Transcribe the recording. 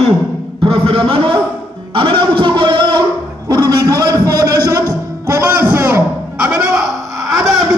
Prophet Emmanuel amene akutsogolera utumiki wa Light for Nations, komanso amene adayambitsa.